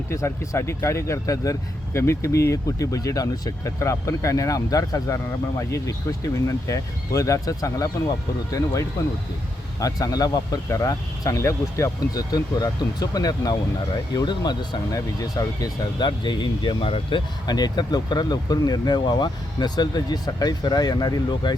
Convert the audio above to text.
सारखी साधी कार्यकर्ता जर कमीत कमी 1 कोटी बजेट आणू शकतात, तर आपण काय नाही. आमदार खासदारांना पण माझी एक रिक्वेस्ट, विनंती आहे, पदाचा चांगला पण वापर होतो आणि वाईट पण होते. आज चांगला वापर करा, चांगल्या गोष्टी आपण जतन करा, तुमचं पण यात नाव होणार आहे. एवढंच माझं सांगणं आहे. विजय साळुंखे सरदार, जय हिंद, जय महाराष्ट्र. आणि याच्यात लवकरात लवकर निर्णय व्हावा, नसेल तर जी सकाळी फिरा येणारी लोक आहे.